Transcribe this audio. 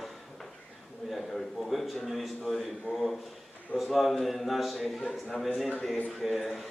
Ну, як кажуть, по вивченню історії, по прославленню наших знаменитих.